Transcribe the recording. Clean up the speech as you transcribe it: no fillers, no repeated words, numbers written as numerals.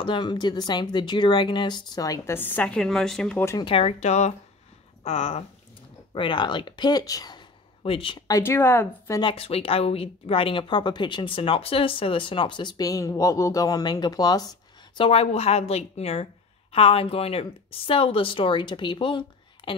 Them did the same for the deuteragonist, so like the second most important character. Wrote out like a pitch, which I do have for next week. I will be writing a proper pitch and synopsis, so the synopsis being what will go on Manga Plus. So I will have, like, you know, how I'm going to sell the story to people.